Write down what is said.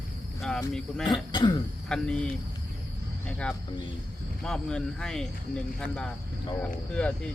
มีคุณแม่ พันนีนะครับ อันนี้ มอบเงินให้ 1,000 บาทนะครับเพื่อที่